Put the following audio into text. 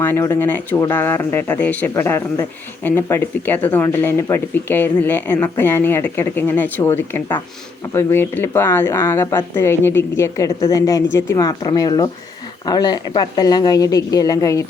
ഉമ്മാനോട് ഇങ്ങനെ ചൂടാകാറുണ്ട് കേട്ടോ, ദേഷ്യപ്പെടാറുണ്ട്. എന്നെ പഠിപ്പിക്കാത്തത് കൊണ്ടല്ലേ, എന്നെ പഠിപ്പിക്കായിരുന്നില്ലേ എന്നൊക്കെ ഞാൻ ഇടയ്ക്കിടയ്ക്ക് ഇങ്ങനെ ചോദിക്കും കേട്ടോ. അപ്പോൾ വീട്ടിലിപ്പോൾ ആകെ 10 കഴിഞ്ഞ് ഡിഗ്രിയൊക്കെ എടുത്തത് എന്റെ അനുജത്തി മാത്രമേ ഉള്ളൂ. അവൾ 10എല്ലാം കഴിഞ്ഞ് ഡിഗ്രിയെല്ലാം കഴിഞ്ഞിട്ട്.